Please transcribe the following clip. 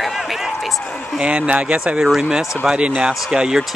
my dad, basically. And I guess I'd be remiss if I didn't ask your team.